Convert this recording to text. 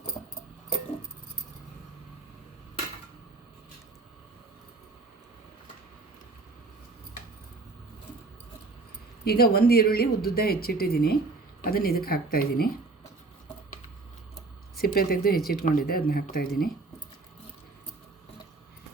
ಈಗ ಒಂದು ಈರುಳ್ಳಿ ಉದ್ದುದ್ದ ಹೆಚ್ಚಿಟ್ಟಿದ್ದೀನಿ, ಅದನ್ನು ಇದಕ್ಕೆ ಹಾಕ್ತಾಯಿದ್ದೀನಿ. ಸಿಪ್ಪೆ ತೆಗೆದು ಹೆಚ್ಚಿಟ್ಕೊಂಡಿದ್ದೆ, ಅದನ್ನ ಹಾಕ್ತಾಯಿದ್ದೀನಿ.